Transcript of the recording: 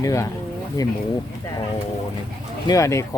เนื้อนี่หมูโอ้นี่เนื้อนี่